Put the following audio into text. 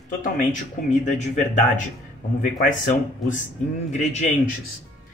Totalmente comida de verdade. Vamos ver quais são os ingredientes.